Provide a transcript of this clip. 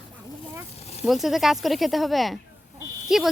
বলছে যে কাজ করে খেতে হবে। কি?